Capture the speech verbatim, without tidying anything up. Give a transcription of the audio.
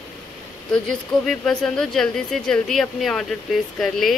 तो जिसको भी पसंद हो जल्दी से जल्दी अपने ऑर्डर प्लेस कर ले।